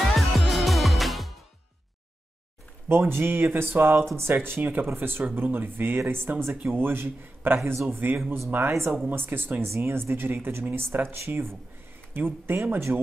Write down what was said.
Bom dia, pessoal, tudo certinho? Aqui é o professor Bruno Oliveira. Estamos aqui hoje para resolvermos mais algumas questõezinhas de direito administrativo. E o tema de